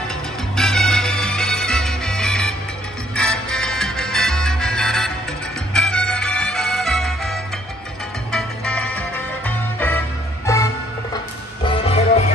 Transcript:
Pero